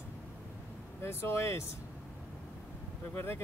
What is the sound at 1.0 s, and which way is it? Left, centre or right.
Speech, left.